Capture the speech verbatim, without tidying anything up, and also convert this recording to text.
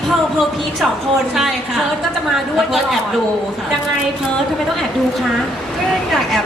เพร์ลเพร์ลพีคสองคน ใช่ค่ะ เพิร์ธก็จะมาด้วย เพิร์ธแอบดูค่ะ ยังไงเพิร์ธทำไมต้องแอบดูคะ ก็อยากแอบ